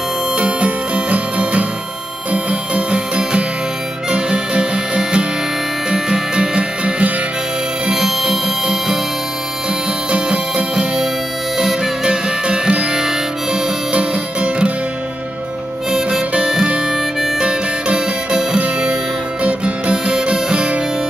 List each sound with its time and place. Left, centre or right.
0.4 s music: right
7.9 s music: centre
10.1 s music: right
11.5 s music: centre
12.1 s music: right
15.9 s harmonica: centre
16.3 s music: right
19.4 s guitar: right